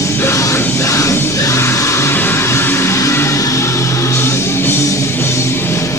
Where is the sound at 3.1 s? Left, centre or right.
Left.